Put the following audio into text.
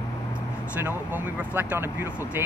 So you know, when we reflect on a beautiful day,